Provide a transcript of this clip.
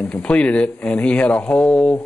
And completed it, and he had a whole